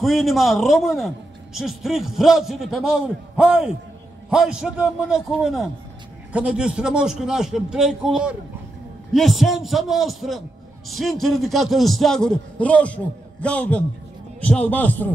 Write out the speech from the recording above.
Cu inima română și strig frații de pe maluri, hai, hai să dăm mână cu mână, că noi din strămoși cunoaștem trei culori, esența noastră, sfinte ridicate în steaguri, roșu, galben și albastru.